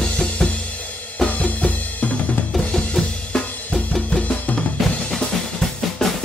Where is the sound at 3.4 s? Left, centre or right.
Left.